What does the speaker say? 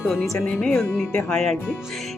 তো নিচে নেমে নিতে হয় আর কি।